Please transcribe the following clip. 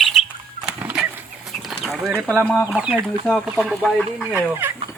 Bago rin pala mga kabakyard, yung isa ko pang babae din eh. Oh.